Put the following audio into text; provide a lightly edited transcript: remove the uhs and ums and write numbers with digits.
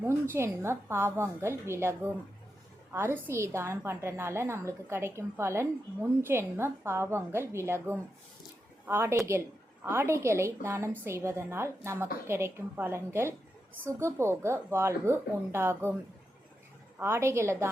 முன்ஜென்ம பாவங்கள் விலகும். அரிசியை தானம் பண்ணுறனால நம்மளுக்கு கிடைக்கும் பலன் முன்ஜென்ம பாவங்கள் விலகும். ஆடைகளை தானம் செய்வதனால் நமக்கு கிடைக்கும் பலன்கள் சுகபோக வாழ்வு உண்டாகும். ஆடைகளை.